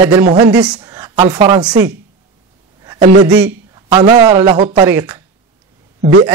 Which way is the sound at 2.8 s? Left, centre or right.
Centre.